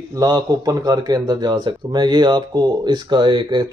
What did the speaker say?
Lock open करके अंदर जा सकते। तो मैं ये आपको इसका एक